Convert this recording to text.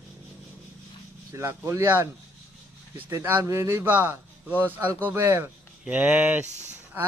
Sila Kulian, Christine Ann Villanueva, Rose Alcover. Yes.